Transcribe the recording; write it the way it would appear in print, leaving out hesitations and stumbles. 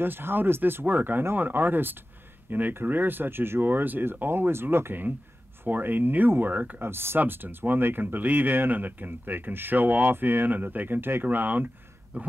Just how does this work? I know an artist in a career such as yours is always looking for a new work of substance, one they can believe in and that they can show off in and that they can take around. But